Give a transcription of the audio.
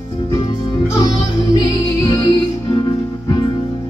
On me.